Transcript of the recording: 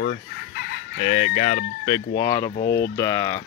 It got a big wad of old